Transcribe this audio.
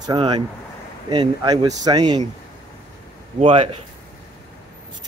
Time. And I was saying what